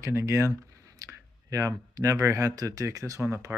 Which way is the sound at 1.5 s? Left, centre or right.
Right.